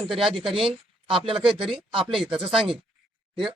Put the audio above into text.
तरी अधिकारी येईन, आपल्याला काहीतरी आपल्या हिताचं सांगेन. हे.